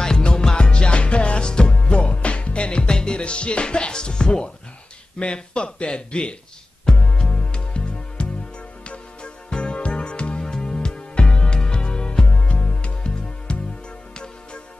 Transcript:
No mob job. Pass the water. And they think they the shit. Pass the water. Man, fuck that bitch.